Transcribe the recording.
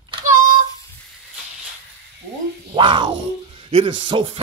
Wow, it is so